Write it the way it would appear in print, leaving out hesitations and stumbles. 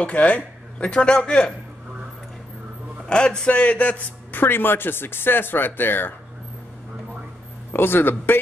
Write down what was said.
Okay, they turned out good. I'd say that's pretty much a success right there. Those are the